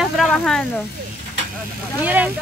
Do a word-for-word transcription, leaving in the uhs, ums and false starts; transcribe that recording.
Trabajando. Miren.